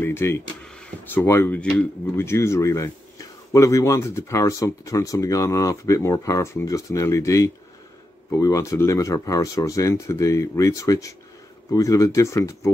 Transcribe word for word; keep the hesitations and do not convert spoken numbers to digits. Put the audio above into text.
E D. So why would you we would use a relay? Well, if we wanted to power some, turn something on and off a bit more powerful than just an L E D, but we wanted to limit our power source into the reed switch, but we could have a different